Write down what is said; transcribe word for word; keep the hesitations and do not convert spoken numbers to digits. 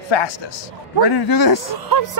Fastest. Ready to do this? I'm so